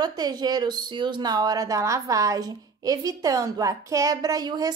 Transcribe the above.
Proteger os fios na hora da lavagem, evitando a quebra e o